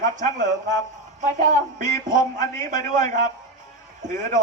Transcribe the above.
ครับช่างเหลิมครับ เหมือนเดิม มีพรมอันนี้ไปด้วยครับ ถือโด